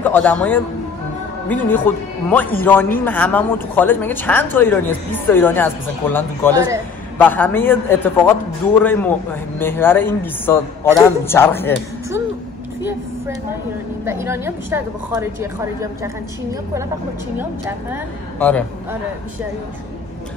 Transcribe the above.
آدمای می‌دونی خود ما ایرانیم هممون تو کالج، مگه چند تا ایرانی هست؟ 20 تا ایرانی هست مثلا کلا تو کالج. و همه اتفاقات دور محور این 20 تا آدم می‌چرخه. چون توی friend ایرانی و ایرانی ها بیشتر با خارجی ها می‌چرخن، چینی ها کلا فقط با چینی ها می‌چرخن. آره. آره، بیشتریاشون.